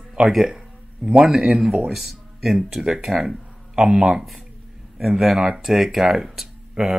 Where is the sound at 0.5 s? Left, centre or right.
Right.